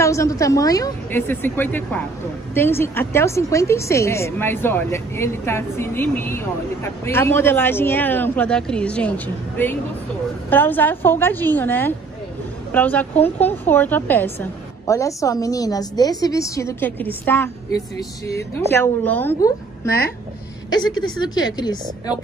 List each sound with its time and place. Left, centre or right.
0.0 s a woman's voice: centre
21.2 s a woman's voice: centre